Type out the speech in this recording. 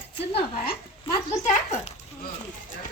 ಚಿನ್ನವ ಮತ್ ಮತ್ತೆ ಯಾಕ?